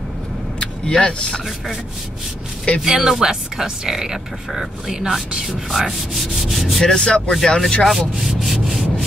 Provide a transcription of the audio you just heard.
Yes. Photographer. If in the West Coast area, preferably, not too far. Hit us up. We're down to travel.